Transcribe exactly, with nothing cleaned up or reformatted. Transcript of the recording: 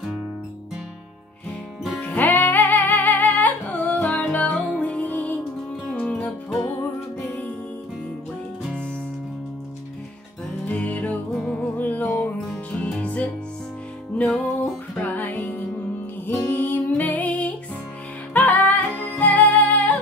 The cattle are lowing, the poor baby wakes, but little Lord Jesus, no crying he makes. I love.